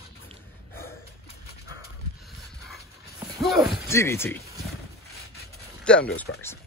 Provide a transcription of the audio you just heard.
DDT. Down goes Parks.